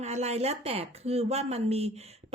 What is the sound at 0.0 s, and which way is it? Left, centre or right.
Speech, right.